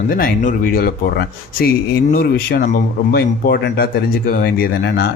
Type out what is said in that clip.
வந்து நான் இன்னொரு வீடியோவில் போடுறேன். இன்னொரு விஷயம் நம்ம ரொம்ப இம்பார்ட்டண்ட்டாக தெரிஞ்சுக்க வேண்டியது என்னென்னா,